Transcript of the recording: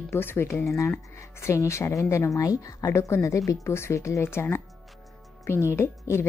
Boss വീട്ടിൽ നിന്നാണ്. Sreenish അരവിന്ദനുമായി അടുക്കുന്നത് big boss വീട്ടിൽ വെച്ചാണ്. പിന്നീട്.